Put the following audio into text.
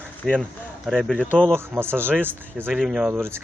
Він реабілітолог, масажист, і взагалі в нього дуже цікава.